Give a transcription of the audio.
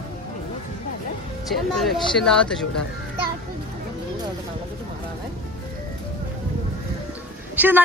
രക്ഷയില്ലാത്ത ചൂടാണ്. പക്ഷെ.